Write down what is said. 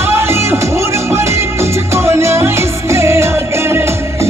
हूर परी कुछ कोन्या इसके आगे।